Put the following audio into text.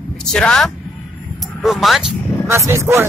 Вчера был матч, у нас весь город.